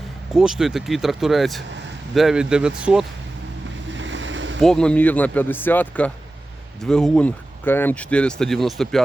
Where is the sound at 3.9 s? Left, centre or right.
Right.